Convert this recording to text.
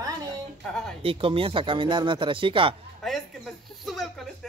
Y comienza a caminar nuestra chica. Ay, es que me sube el colesterol.